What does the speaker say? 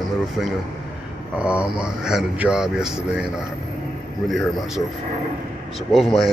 Middle finger. I had a job yesterday and I really hurt myself. So both of my hands.